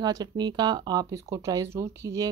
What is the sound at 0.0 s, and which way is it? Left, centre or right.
Speech, centre.